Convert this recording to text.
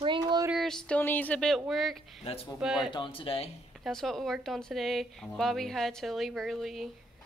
Ringloader still needs a bit work. That's what we worked on today. That's what we worked on today. Bobby had to leave early.